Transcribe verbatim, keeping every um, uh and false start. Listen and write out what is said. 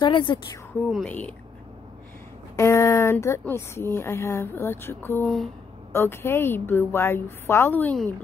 Start as a crewmate. And let me see, I have electrical. Okay, Blue, why are you following me?